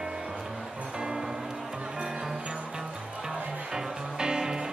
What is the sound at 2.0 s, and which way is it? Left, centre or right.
Music, right.